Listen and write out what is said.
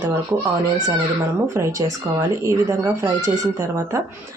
వరకు ఆనియన్స్ అనేది మనము ఫ్రై చేసుకోవాలి. ఈ విధంగా ఫ్రై చేసిన తర్వాత.